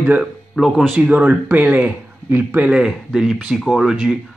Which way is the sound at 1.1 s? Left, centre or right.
Centre.